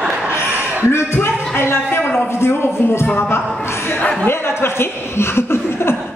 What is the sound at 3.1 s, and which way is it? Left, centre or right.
Speech, left.